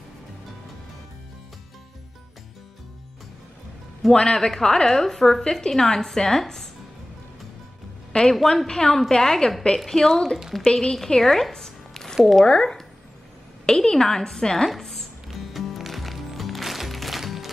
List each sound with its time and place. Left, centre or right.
4.1 s a woman's voice: centre
8.1 s a woman's voice: centre
12.4 s a woman's voice: left
14.8 s music: centre